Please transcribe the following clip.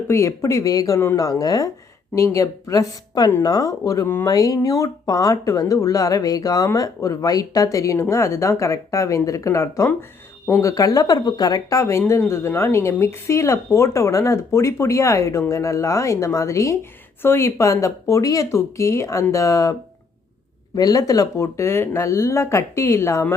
எப்படி வேகணுன்னாங்க, நீங்கள் ப்ரெஸ் பண்ணால் ஒரு மைன்யூட் பார்ட் வந்து உள்ளார வேகாமல் ஒரு ஒயிட்டாக தெரியணுங்க. அதுதான் கரெக்டாக வெந்திருக்குன்னு அர்த்தம். உங்கள் கடலப்பருப்பு கரெக்டாக வெந்திருந்ததுன்னா நீங்கள் மிக்சியில் போட்ட உடனே அது பொடி பொடியாக ஆகிடுங்க நல்லா இந்த மாதிரி. ஸோ இப்போ அந்த பொடியை தூக்கி அந்த வெல்லத்தில் போட்டு நல்லா கட்டி இல்லாமல்.